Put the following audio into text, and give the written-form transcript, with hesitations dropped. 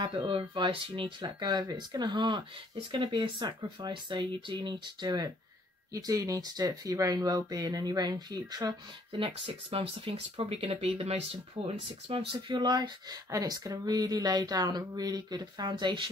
Habit or advice, you need to let go of it. It's going to hurt. It's going to be a sacrifice, though. You do need to do it. You do need to do it for your own well-being and your own future. The next 6 months, I think, is probably going to be the most important 6 months of your life, and it's going to really lay down a really good foundation.